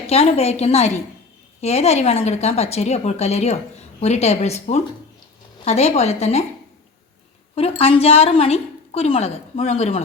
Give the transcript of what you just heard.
വയ്ക്കാൻ ഉപയോഗിക്കുന്ന അരി, ഏതരി വേണമെങ്കിൽ എടുക്കാം, പച്ചരിയോ പുഴുക്കലരിയോ, 1 ടേബിൾ സ്പൂൺ. അതേപോലെ തന്നെ ഒരു 5-6 മണി കുരുമുളക്, മുഴുവൻ കുരുമുളക്.